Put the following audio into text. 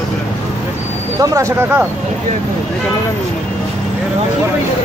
تم راشه کاکا.